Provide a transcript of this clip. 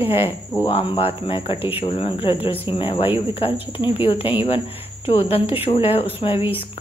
है वो आम बात में, कटिशूल में, गृध्रसी में, वायु विकार जितने भी होते हैं, इवन जो दंतशूल है उसमें भी इस